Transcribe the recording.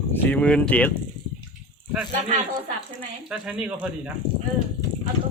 47,000 ถ้าใช้ ราคา นี่ โทรศัพท์ใช่ไหม ถ้าใช้นี่ก็พอดีนะ เออเอาโทร